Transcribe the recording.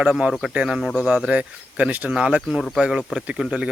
ಮಾರುಕಟ್ಟೆಯನ್ನು ನೋಡೋದಾದರೆ ಕನಿಷ್ಠ 400 ರೂಪಾಯಿಗಳು ಪ್ರತಿ ಕ್ವಿಂಟಲ್ಗೆ.